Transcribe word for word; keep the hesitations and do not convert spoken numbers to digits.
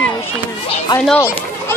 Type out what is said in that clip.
I know.